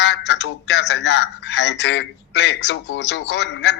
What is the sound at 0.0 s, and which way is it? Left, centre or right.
Speech, left.